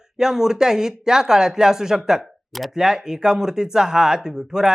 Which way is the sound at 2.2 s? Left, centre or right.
Centre.